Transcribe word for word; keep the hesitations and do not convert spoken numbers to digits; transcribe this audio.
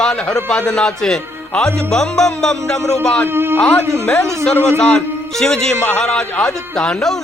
હરપાદ નાચે, આજ બમ બમ બમ ડમરુ બાજ, આજ મેલ સર્વસાજ, શિવજી મહારાજ આજ તાંડવ.